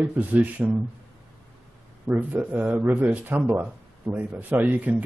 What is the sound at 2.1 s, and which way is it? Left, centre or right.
A man's voice, centre.